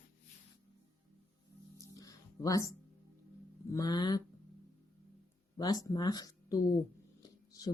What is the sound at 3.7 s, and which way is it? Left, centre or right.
Speech, centre.